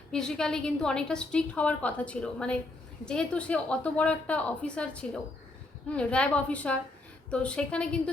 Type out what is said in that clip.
Physically কিন্তু অনেকটা strict হওয়ার কথা ছিল। মানে যেহেতু সে অত বড় একটা অফিসার ছিল, র্যাব অফিসার, তো সেখানে কিন্তু।